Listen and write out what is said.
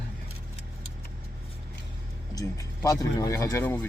Dzięki. Patryk miał jechać, ale mówi,